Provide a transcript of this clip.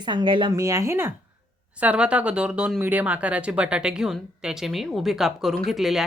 सांगायला मी आहे ना. सर्वात अगोदर 2 मीडियम आकाराचे बटाटे घेऊन त्याचे मी उभे काप करून घेतलेले.